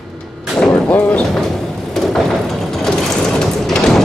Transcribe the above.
Door closed.